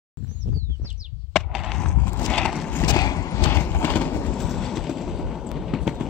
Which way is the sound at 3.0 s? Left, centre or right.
Left.